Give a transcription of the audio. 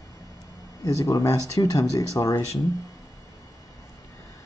is equal to mass 2 times the acceleration.